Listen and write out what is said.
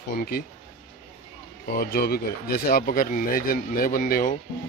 Phone की, और जो भी करे। जैसे आप अगर नए बंदे हो।